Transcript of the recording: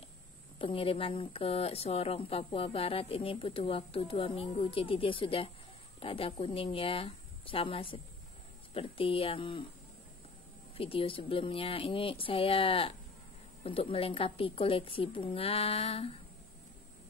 Pengiriman ke Sorong, Papua Barat ini butuh waktu 2 minggu, jadi dia sudah rada kuning ya, sama seperti yang video sebelumnya. Ini saya untuk melengkapi koleksi bunga.